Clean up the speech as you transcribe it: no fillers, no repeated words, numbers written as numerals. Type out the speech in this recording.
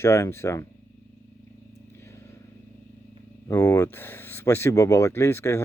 Общаемся. Вот. Спасибо Балаклейской.